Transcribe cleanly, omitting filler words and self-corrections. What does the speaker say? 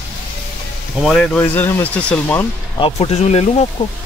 हमारे एडवाइज़र हैं मिस्टर सलमान। आप फुटेज में ले लूँ मैं आपको?